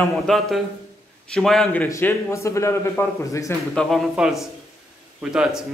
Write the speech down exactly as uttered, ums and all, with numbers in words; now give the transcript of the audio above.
Am o dată și mai am greșeli, o să vi le arăt pe parcurs. De exemplu, tavanul fals. Uitați,